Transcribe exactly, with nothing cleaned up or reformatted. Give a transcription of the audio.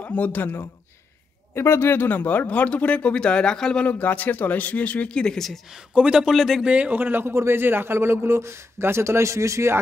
মধ্যাহ্ন। এরপরে দুইয়ের দু নম্বর, ভর দুপুরে কবিতায় রাখাল বালক গাছের তলায় শুয়ে শুয়ে কি দেখেছে? কবিতা পড়লে দেখবে, ওখানে লক্ষ্য করবে যে রাখাল বালকগুলো গাছের তলায় শুয়ে শুয়ে।